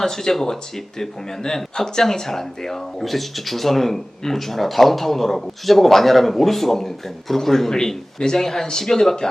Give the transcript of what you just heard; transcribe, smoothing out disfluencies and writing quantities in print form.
수제버거집들 보면은 확장이 잘 안 돼요. 요새 진짜 줄 서는 곳 중 하나 다운타우너라고 수제버거 마니아라면 모를 수가 없는 브랜드. 브루클린. 브루클린 매장이 한 10여 개밖에.